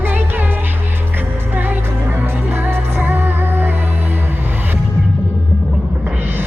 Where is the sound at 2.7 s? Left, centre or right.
Right.